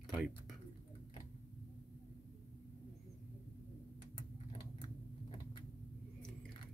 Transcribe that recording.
Type.